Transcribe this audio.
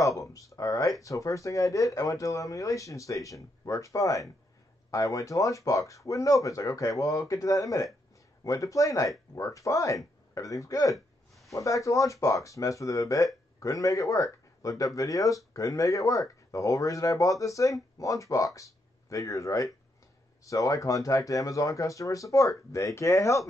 Problems. Alright, so first thing I did, I went to the emulation station. Worked fine. I went to Launchbox. Wouldn't open. It's like, okay, well, I'll get to that in a minute. Went to Playnite. Worked fine. Everything's good. Went back to Launchbox. Messed with it a bit. Couldn't make it work. Looked up videos. Couldn't make it work. The whole reason I bought this thing? Launchbox. Figures, right? So I contact Amazon customer support. They can't help